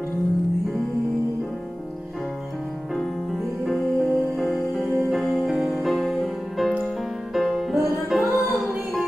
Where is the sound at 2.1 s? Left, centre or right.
Centre.